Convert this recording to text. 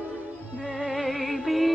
Baby.